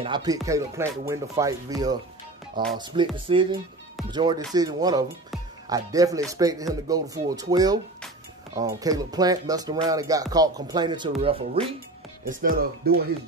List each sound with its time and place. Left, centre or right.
0.0 s speech: centre
12.3 s speech: right